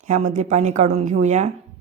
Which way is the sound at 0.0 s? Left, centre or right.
Right.